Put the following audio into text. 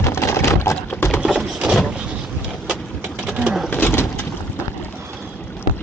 Too small.